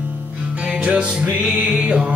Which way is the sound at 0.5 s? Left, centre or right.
Right.